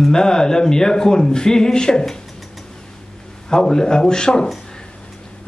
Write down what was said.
ما لم يكن فيه شرك. هو الشرط.